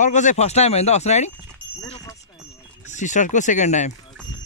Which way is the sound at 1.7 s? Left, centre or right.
Centre.